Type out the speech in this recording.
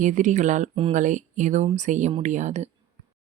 எதிரிகளால் உங்களை எதுவும் செய்ய முடியாது.